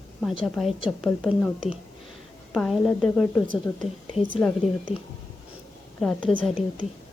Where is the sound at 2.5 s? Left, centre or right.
Centre.